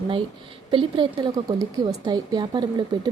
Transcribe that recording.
ఉన్నాయి. పెళ్లి ప్రయత్నాలు ఒక కొలిక్కి వస్తాయి. వ్యాపారంలో పెట్టుబడి.